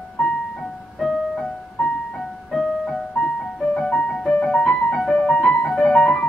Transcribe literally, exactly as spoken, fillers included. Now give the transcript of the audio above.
(no speech)